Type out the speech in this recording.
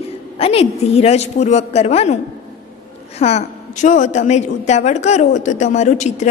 અને ધીરજપૂર્વક કરવાનું. હા, જો તમે ઉતાવળ કરો તો તમારું ચિત્ર.